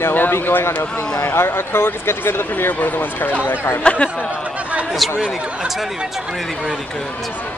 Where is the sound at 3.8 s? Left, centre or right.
Left.